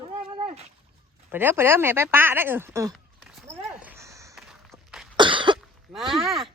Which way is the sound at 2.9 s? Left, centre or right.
Centre.